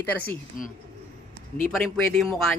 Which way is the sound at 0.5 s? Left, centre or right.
Left.